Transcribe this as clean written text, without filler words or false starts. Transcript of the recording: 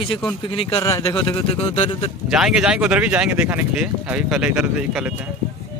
पीछे कौन पिकनिक कर रहा है, देखो देखो देखो उधर उधर। जाएंगे जाएंगे उधर भी जाएंगे दिखाने के लिए, अभी पहले इधर देख कर लेते हैं।